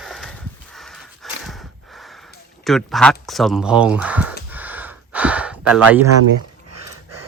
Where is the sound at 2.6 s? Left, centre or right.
Centre.